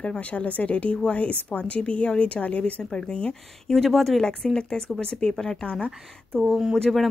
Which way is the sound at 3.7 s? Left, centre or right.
Centre.